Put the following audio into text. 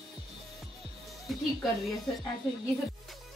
ठीक कर रही है ऐसे ऐसे ये सब।